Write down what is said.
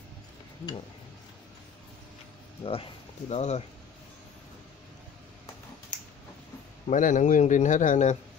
Rồi, tới đó thôi. Máy này nó nguyên zin hết ha anh em.